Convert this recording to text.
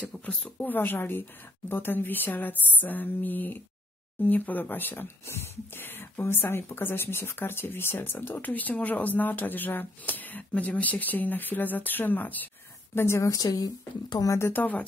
Po prostu uważali, bo ten wisielec mi nie podoba się, bo my sami pokazaliśmy się w karcie wisielca. To oczywiście może oznaczać, że będziemy się chcieli na chwilę zatrzymać, będziemy chcieli pomedytować.